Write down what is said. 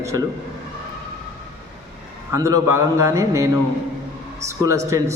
పరీక్షలు. అందులో భాగంగానే నేను స్కూల్ అసిస్టెంట్.